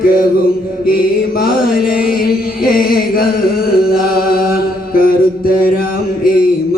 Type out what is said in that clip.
ഈ മാലയിൽ ഏകല്ല കറുത്തരാം ഈ.